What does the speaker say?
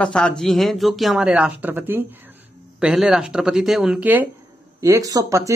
प्रसाद जी हैं, जो कि हमारे राष्ट्रपति, पहले राष्ट्रपति थे, उनके 125।